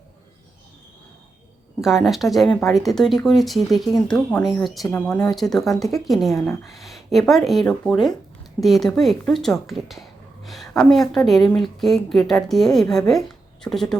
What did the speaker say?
গানাশটা যে আমি বাড়িতে তৈরি করেছি দেখে কিন্তু মনেই হচ্ছে না, মনে হচ্ছে দোকান থেকে কিনে আনা। এবার এর ওপরে দিয়ে দেবো একটু চকলেট। আমি একটা ডেয়ারি মিল্ককে গ্রেটার দিয়ে এইভাবে ছোটো ছোটো।